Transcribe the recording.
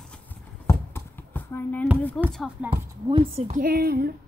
Right, then we'll go top left once again.